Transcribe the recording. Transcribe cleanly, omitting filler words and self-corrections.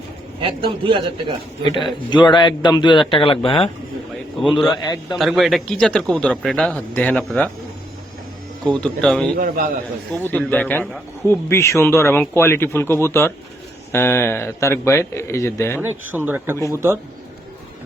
একদম 2000 টাকা। এটা জোড়াটা একদম 2000 টাকা লাগবে। হ্যাঁ বন্ধুরা, একদম। তারেক ভাই, এটা কি জাতের কবুতর আপনি এটা দেখেন আপনারা কবুতরটা, আমি কবুতর দেখেন খুবই সুন্দর এবং কোয়ালিটিফুল কবুতর। তারেক ভাইয়ের এই যে দেখেন অনেক সুন্দর একটা কবুতর।